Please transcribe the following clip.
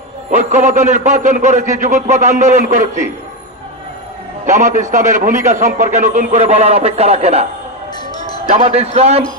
ঐক্যবদ্ধ নির্বাচন করেছি, যুগপৎ আন্দোলন করেছি। জামাত ইসলামের ভূমিকা সম্পর্কে নতুন করে বলার অপেক্ষা রাখে না। জামাত ইসলাম।